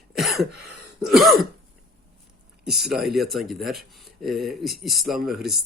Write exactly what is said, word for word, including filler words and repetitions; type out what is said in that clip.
İsrailiyata gider. E, İslam ve Hristiyan.